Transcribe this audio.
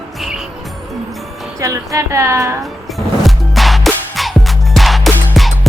চলো, টাটা।